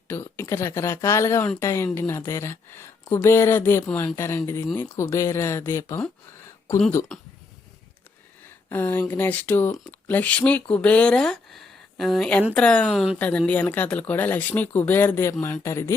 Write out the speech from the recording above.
ఇంకా రకరకాలుగా ఉంటాయండి నా దగ్గర. కుబేర దీపం అంటారండి దీన్ని, కుబేర దీపం కుందు. ఇంక నెక్స్ట్ లక్ష్మీ కుబేర యంత్రం ఉంటుందండి వెనకాతలు కూడా, లక్ష్మీ కుబేర దీపం అంటారు ఇది.